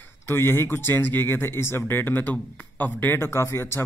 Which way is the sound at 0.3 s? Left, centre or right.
Left.